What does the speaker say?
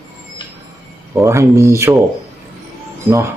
ขอให้มีโชคเนาะ